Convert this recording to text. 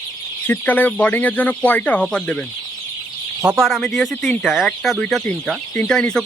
শীতকালে বোর্ডিংয়ের জন্য কয়টা হপার দেবেন? হপার আমি দিয়েছি তিনটা, একটা, দুইটা, তিনটা, তিনটায় নিচে।